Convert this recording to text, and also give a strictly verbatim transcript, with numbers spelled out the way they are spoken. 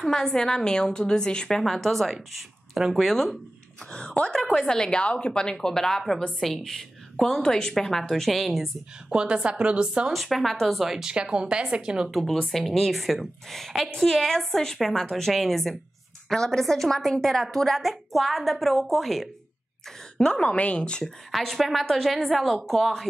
Armazenamento dos espermatozoides. Tranquilo? Outra coisa legal que podem cobrar para vocês quanto à espermatogênese, quanto a essa produção de espermatozoides que acontece aqui no túbulo seminífero, é que essa espermatogênese ela precisa de uma temperatura adequada para ocorrer. Normalmente, a espermatogênese ela ocorre